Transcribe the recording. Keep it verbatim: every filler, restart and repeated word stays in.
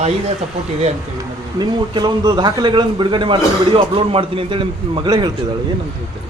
ತಾಯಿದೇ support ಇದೆ ಅಂತೇಳಿ ಮದುವೆ. ನಿಮ್ಮ ಕೆಲವೊಂದು ದಾಖಲೆಗಳನ್ನು ಬಿಡುಗಡೆ ಮಾಡ್ತೀನಿ, ವಿಡಿಯೋ ಅಪ್ಲೋಡ್ ಮಾಡ್ತೀನಿ ಅಂತೇಳಿ ನಿಮ್ಮ ಮಗಳೇ ಹೇಳ್ತಿದ್ದಾಳೆ, ಏನಂತ ಹೇಳ್ತೀರಿ?